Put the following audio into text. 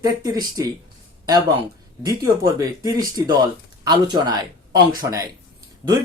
33টি এবং দ্বিতীয় পর্বে 30টি দল আলোচনায় অংশ নেয়। দুই